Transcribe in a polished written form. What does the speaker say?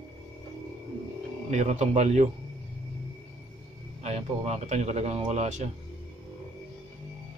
Meron tong value. Ayan po, kung makikita nyo talagang wala siya.